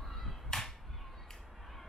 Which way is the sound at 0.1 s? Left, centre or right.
Centre.